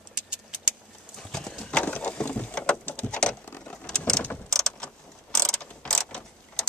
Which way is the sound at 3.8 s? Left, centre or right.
Centre.